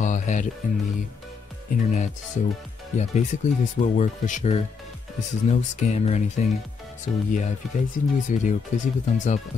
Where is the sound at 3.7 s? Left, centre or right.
Left.